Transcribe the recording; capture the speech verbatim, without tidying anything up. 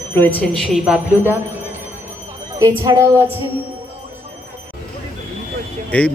রয়েছেন সেই বাবলুদা। এছাড়াও আছেন এই।